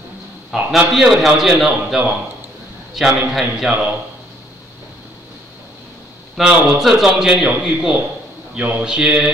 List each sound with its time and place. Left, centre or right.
0.7 s a man's voice: centre
6.3 s a man's voice: centre
8.5 s a man's voice: right
8.8 s mantra: centre